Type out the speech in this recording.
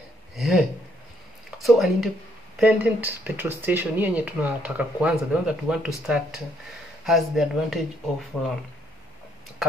Yeah. So an independent petrol station hii yenye tunataka kuanza, the one that we want to start, has the advantage of